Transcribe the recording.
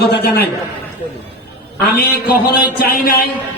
জানাই। আমি কখনোই চাই নাই।